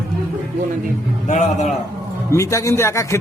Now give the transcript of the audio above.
দাঁড়া দাঁড়া। মিতা কিন্তু একা খেতে।